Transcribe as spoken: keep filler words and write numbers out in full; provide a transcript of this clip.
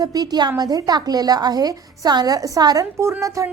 पीठ यामध्ये टाकलेलं आहे. सार सारण पूर्ण थंड.